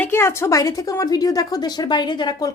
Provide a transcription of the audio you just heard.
অনেকে আছো বাইরে থেকে আমার ভিডিও দেখো, দেশের বাইরে যারা।